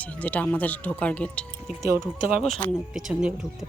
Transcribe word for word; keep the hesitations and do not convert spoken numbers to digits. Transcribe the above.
যেটা আমাদের ঢোকার গেট, দিক দিয়েও ঢুকতে পারবো, সামনে পেছন দিয়েও ঢুকতে।